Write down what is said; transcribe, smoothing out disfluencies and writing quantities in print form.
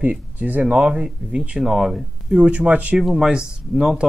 19,29. E o último ativo, mas não tão